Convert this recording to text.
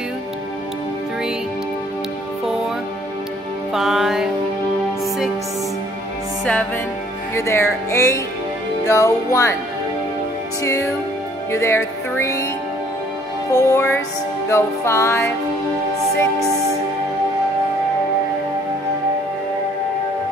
2, 3, 4, 5, 6, 7. You're there. 8, go 1, 2, you're there. 3, 4s, go 5, 6.